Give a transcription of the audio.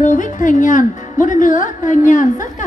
Rubik Thanh Nhàn. Một lần nữa, Thanh Nhàn rất cảm.